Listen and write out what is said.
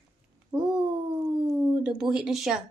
Ooh, nabuhi na siya.